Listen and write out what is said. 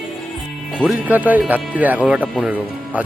ঘড়ির কাঁটায় রাত্রি 11টা 15। আজ।